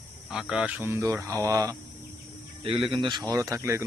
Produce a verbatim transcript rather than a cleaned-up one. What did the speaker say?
আকাশ সুন্দর, হাওয়া, এগুলো কিন্তু শহরে থাকলে এগুলো।